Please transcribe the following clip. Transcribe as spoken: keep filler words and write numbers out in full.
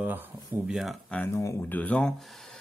ou bien un an ou deux ans.